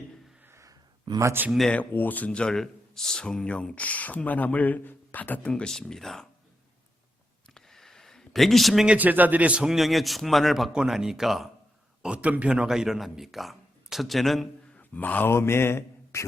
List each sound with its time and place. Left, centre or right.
1.4 s speech: right
1.7 s speech: left
2.3 s speech: centre
2.6 s speech: centre
3.8 s speech: left
5.5 s speech: centre
7.5 s a sound: centre
9.0 s speech: right
9.7 s speech: centre
10.7 s speech: centre
12.0 s speech: right
12.5 s speech: centre
14.8 s a sound: left
15.3 s speech: left